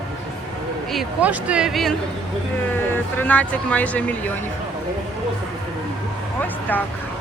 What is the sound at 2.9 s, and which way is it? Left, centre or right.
Speech, centre.